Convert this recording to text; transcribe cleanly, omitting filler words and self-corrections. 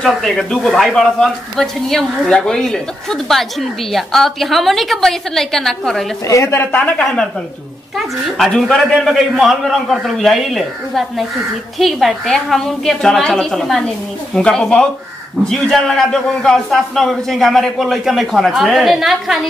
चलते के दूगो भाई बड़ा सन। बछनिया मुंह या गोइले। तो खुद बाझिन बिया और हमनी के बयस लइका ना करैले। एह तरह ताना काहे मारतल तू? का जी? आज उनकरे देन में कहीं महल में रंग करतल बुझाइले। उ बात नहीं जी, ठीक बाटे, हम उनके अपने माई जैसे माने नहीं। उनका को बहुत जीव जान लगा दो, उनका एहसास ना होके चाहिए कि हमारे को लइका नहीं खाना छे। अपने ना खानी।